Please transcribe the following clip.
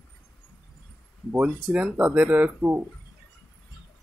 বলছিলেন তাদের একটু।